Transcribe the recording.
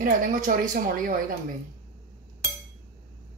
Mira, tengo chorizo molido ahí también.